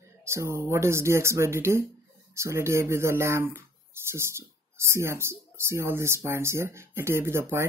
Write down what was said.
So what is dx by dt? So let A be the lamp. Just see all these points here. Let A be the point.